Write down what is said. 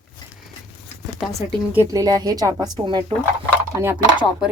तर त्यासाठी मी घेतलेले आहे 4-5 टोमॅटो आणि आपलं चॉपर.